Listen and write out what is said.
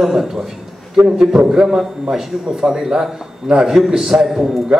A tua vida. Quem não tem programa, imagina como eu falei lá, um navio que sai para um lugar.